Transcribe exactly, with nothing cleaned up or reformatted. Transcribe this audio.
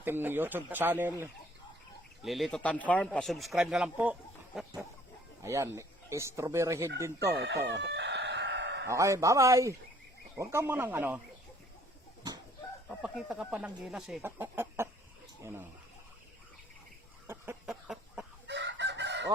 Ating YouTube channel, Lilito Tan Farm. Pa-subscribe na lang po. Ayan, strawberry head din to. Ito. Okay, bye-bye. Huwag ka munang ano. Papakita ka pa ng gilas eh. Yan o.